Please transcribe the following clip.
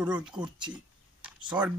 অনুরোধ করছি।